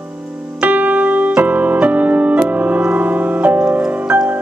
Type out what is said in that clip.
(no speech)